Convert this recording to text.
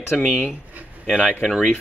To me, and I can